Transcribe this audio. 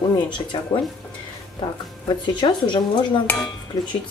Уменьшить огонь. Так, вот сейчас уже можно включить.